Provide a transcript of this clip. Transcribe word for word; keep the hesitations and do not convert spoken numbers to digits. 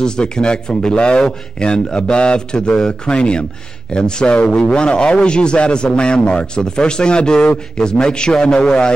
That connect from below and above to the cranium. And so we want to always use that as a landmark. So the first thing I do is make sure I know where I